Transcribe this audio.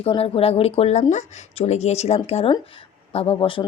আর ঘোরাঘুরি করলাম না, চলে গিয়েছিলাম কারণ বাবা বসন্ত।